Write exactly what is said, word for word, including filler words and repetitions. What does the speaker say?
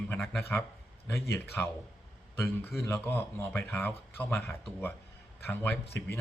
พนักนะครับ และเหยียดเข่าตึงขึ้นแล้วก็งอปลายเท้าเข้ามาหาตัวค้างไว้ สิบ วินาที